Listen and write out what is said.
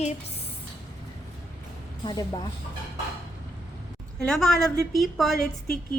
Tips. O, diba? Hello mga lovely people, it's Tiki.